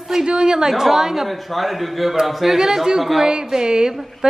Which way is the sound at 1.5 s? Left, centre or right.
Centre.